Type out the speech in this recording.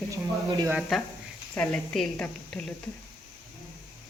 त्याच्यामुळे व्हिडिओ आता चाललाय. तेल तापत ठेवलं होतं.